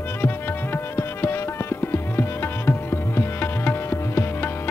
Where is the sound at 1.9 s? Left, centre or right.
Left.